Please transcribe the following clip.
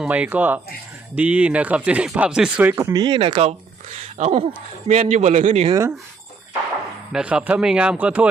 ใหม่ก็ดีนะครับ จะได้ภาพสวยๆกว่านี้นะครับ เอาแม่นอยู่บ่เลยนี่เหรอ นะครับ ถ้าไม่งามก็โทษ